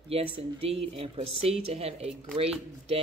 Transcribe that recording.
Yes, indeed. And proceed to have a great day.